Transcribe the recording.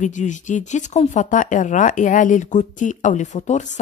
فيديو جديد جيتكم فطائر رائعة لل goûter أو لفطور.